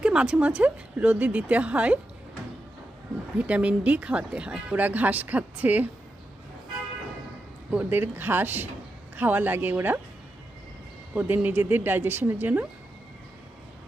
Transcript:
মাঝে মাঝে রোদে দিতে হয়, ভিটামিন ডি খাওয়াতে হয়। ওরা ঘাস খাচ্ছে, ওদের ঘাস খাওয়া লাগে, ওরা ওদের নিজেদের ডাইজেশনের জন্য।